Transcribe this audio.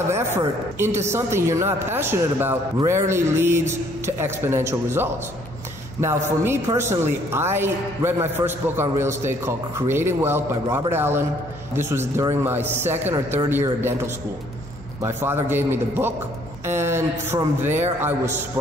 Effort into something you're not passionate about rarely leads to exponential results. Now, for me personally, I read my first book on real estate called Creating Wealth by Robert Allen. This was during my second or third year of dental school. My father gave me the book, and from there I was sprung.